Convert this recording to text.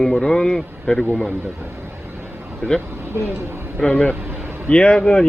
동물은 데리고 오면 안 되고, 그죠? 네. 그러면 예약은